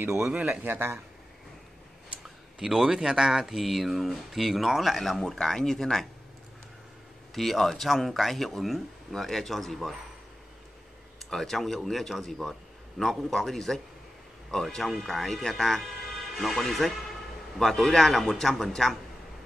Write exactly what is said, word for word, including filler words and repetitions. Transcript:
Đối với lại theta thì đối với theta thì thì nó lại là một cái như thế này. Thì ở trong cái hiệu ứng echo reverse, ở trong hiệu ứng echo reverse nó cũng có cái reject, ở trong cái theta nó có reject và tối đa là một trăm phần trăm.